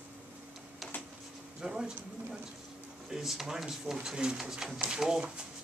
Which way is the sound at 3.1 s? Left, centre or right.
Centre.